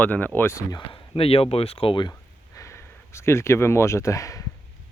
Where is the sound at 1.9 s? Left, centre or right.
Left.